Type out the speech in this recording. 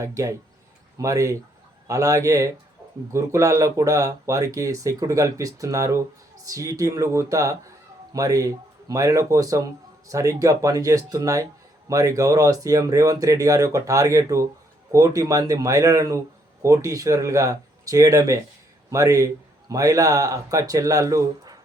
తగ్గాయి. మరి అలాగే గురుకులాల్లో కూడా వారికి సెక్యూరిటీ కల్పిస్తున్నారు. సి టీంలు కూడా మరి మహిళల కోసం సరిగ్గా పనిచేస్తున్నాయి. మరి గౌరవ సీఎం రేవంత్ రెడ్డి గారి యొక్క టార్గెటు కోటి మంది మహిళలను కోటీశ్వరులుగా చేయడమే. మరి మహిళా అక్క చెల్లెళ్ళు.